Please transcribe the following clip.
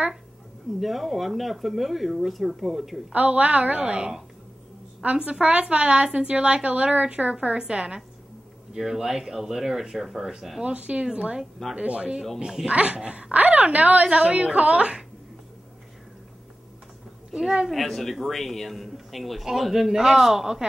No, I'm not familiar with her poetry. Oh, wow, really? Wow. I'm surprised by that since you're like a literature person. You're like a literature person. Well, she's like... is Not quite, she? Almost. I don't know. Is that what you call her? You guys Has a degree in English lit. Oh, the Oh, okay.